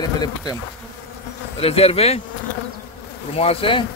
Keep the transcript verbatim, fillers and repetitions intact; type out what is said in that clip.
Repede putem. Rezerve frumoase.